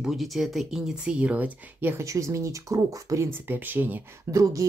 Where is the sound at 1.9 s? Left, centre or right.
Right.